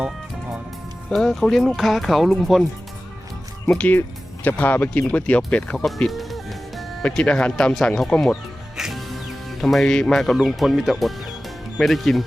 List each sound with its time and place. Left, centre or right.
1.1 s speech: centre
3.7 s speech: left
6.1 s music: centre
7.0 s speech: centre
8.8 s music: centre
10.3 s speech: centre